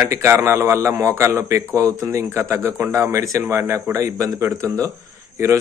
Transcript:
ఎలాంటి కారణాల వల్ల మోకాలు నొప్పి ఎక్కువ అవుతుంది, ఇంకా తగ్గకుండా మెడిసిన్ వాడినా కూడా ఇబ్బంది పెడుతుందో ఈరోజు.